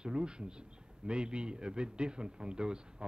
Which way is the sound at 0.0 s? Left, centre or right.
Right.